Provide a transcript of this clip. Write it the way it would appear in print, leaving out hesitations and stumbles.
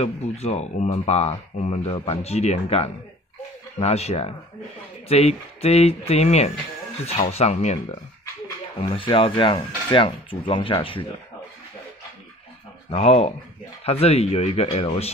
这个步骤，我们把我们的扳机连杆拿起来，这一面是朝上面的，我们是要这样组装下去的。然后它这里有一个 L。